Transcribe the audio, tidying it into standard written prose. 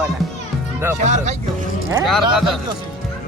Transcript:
ચાર ખાઈ ગયો. હે? ચાર ખાધા.